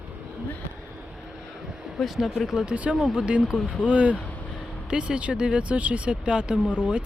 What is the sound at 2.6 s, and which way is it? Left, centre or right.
Speech, right.